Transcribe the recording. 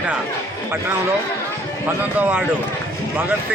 పట్టణంలో 19వ వార్డు భగత్.